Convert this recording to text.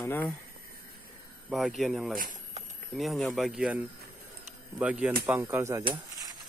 Mana bagian yang lain? Ini hanya bagian pangkal saja.